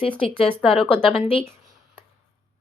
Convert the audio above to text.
Stitch చేస్తారు. కొంతమంది.